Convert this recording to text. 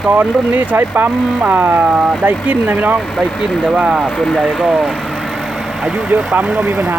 ก่อนรุ่นนี้ใช้ปั๊ม ไดกินนะพี่น้องไดกินแต่ว่าส่วนใหญ่ก็ อายุเยอะปั๊มก็มีปัญหา